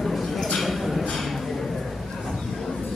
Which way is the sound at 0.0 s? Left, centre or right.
Centre.